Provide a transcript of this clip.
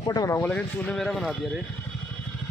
पोपट बनाऊंगा, लेकिन तूने मेरा बना दिया रे।